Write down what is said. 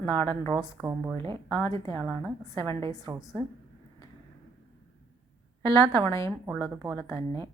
നാടൻ റോസ് കോംബോയിലെ ആദ്യത്തെ ആളാണ് 7 ഡേയ്സ് റോസ്. എല്ലാ തവണയും ഉള്ളതുപോലെ തന്നെ.